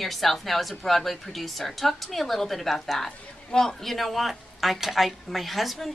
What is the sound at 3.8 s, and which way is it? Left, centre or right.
A woman's voice, centre.